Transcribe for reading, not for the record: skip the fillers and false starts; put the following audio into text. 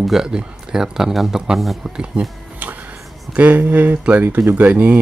Juga nih kelihatan kan untuk warna putihnya. Oke, selain itu juga ini